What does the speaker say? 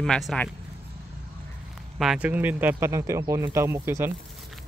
ម៉ែត្រស្រេចបាទអញ្ចឹងមានតែប៉ុណ្្នឹងទេបងប្អូនខ្ញុំទៅមុខទៀតសិន។